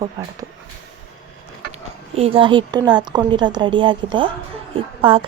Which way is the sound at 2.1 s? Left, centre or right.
Right.